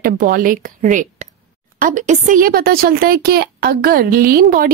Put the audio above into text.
Metabolic rate. अब इससे ये पता चलता है कि अगर लीन बॉडी